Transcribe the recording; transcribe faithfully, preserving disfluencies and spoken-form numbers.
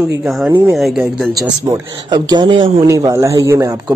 की कहानी में आएगा एक दिलचस्प मोड़। अब क्या नया होने वाला है ये मैं आपको।